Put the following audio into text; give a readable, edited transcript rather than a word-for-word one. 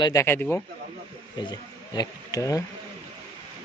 দেখাই দিব। এই যে একটা।